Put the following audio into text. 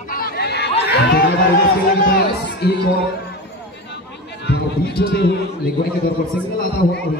अगला बार रिवर्स खेलने का प्रयास, एक और दोनों बीच होते हुए लेग के तौर पर सिंगल आता हुआ।